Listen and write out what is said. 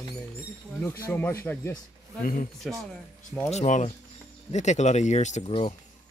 And it looks so much like this. But it's Just smaller. Smaller. Smaller. They take a lot of years to grow.